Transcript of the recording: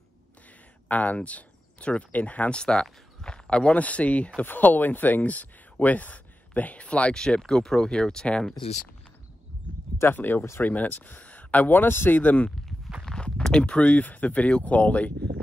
and sort of enhance that. I want to see the following things with the flagship GoPro Hero 10. This is definitely over 3 minutes. I want to see them improve the video quality.